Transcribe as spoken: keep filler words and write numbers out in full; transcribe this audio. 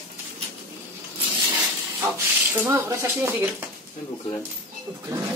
Oh, cuma resepnya dikit. Ini bukan. Bukan.